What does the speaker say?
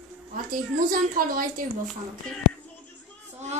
Warte, ich muss ein paar Leute überfahren, okay? So.